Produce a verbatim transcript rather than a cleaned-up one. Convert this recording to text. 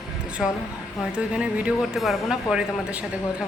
তো চলো, হয়তো এখানে ভিডিও করতে পারবো না, পরে তোমাদের সাথে কথা।